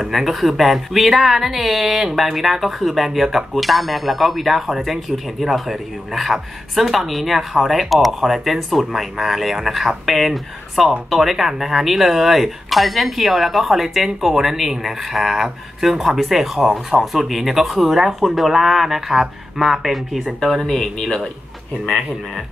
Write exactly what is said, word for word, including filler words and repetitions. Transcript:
นั่นก็คือแบรนด์วีด้านั่นเอง แบรนด์วีด้าก็คือแบรนด์เดียวกับกูต้าแม็กแล้วก็วีด้าคอลลาเจน คิว เท็น ที่เราเคยรีวิวนะครับ ซึ่งตอนนี้เนี่ยเขาได้ออกคอลลาเจนสูตรใหม่มาแล้วนะครับ เป็น สอง ตัวด้วยกันนะฮะนี่เลยคอลลาเจนเพียวแล้วก็คอลลาเจนโกนั่นเองนะครับ ซึ่งความพิเศษของ สอง สูตรนี้เนี่ยก็คือได้คุณเบลล่านะครับมาเป็นพรีเซนเตอร์นั่นเองนี่เลย เห็นไหมเห็นไหม